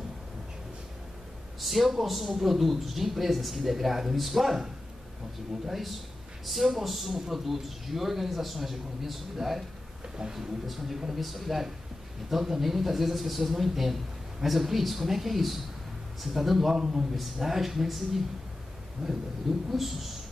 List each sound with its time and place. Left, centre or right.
1.6 s a man's voice: centre
5.7 s a man's voice: centre
19.0 s a sound: right
19.7 s a man's voice: centre